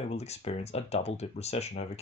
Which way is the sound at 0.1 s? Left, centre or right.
Left.